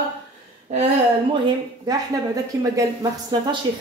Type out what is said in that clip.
المهم كاع حنا بعدا كما قال ما خصنا حتى شي.